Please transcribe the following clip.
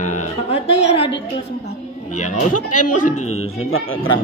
Makanya tanya Radit kelas 4. Iya, nggak usah pakai emosi dulu, sebab kerah.